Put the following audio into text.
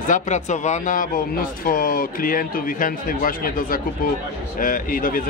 Zapracowana, bo mnóstwo klientów i chętnych właśnie do zakupu i dowiedzenia.